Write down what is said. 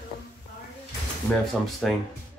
May have some stain.